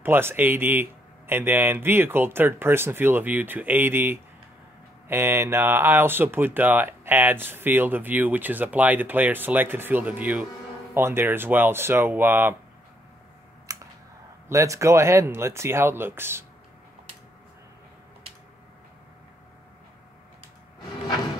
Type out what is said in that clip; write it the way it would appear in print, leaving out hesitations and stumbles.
Plus 80, and then vehicle third person field of view to 80. And I also put the ads field of view, which is apply to player selected field of view, on there as well. So let's go ahead and let's see how it looks.